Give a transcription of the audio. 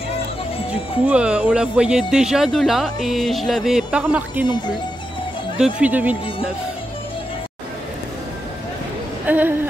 Du coup, on la voyait déjà de là et je l'avais pas remarqué non plus depuis 2019.